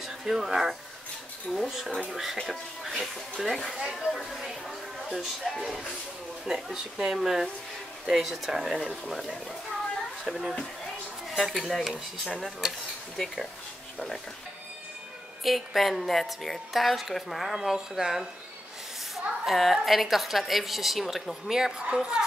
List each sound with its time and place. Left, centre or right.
0.0 s a woman's voice: centre
6.4 s a woman's voice: centre
15.4 s a woman's voice: centre
21.5 s speech: centre